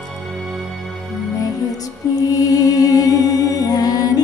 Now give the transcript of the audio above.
May it be an